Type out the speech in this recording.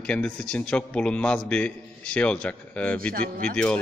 Kendisi için çok bulunmaz bir şey olacak. Video.